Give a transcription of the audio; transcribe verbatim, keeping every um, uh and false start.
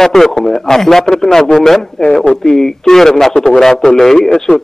Που έχουμε. Ναι. Απλά πρέπει να δούμε ε, ότι και η έρευνα αυτό το γράφει, το λέει, έτσι,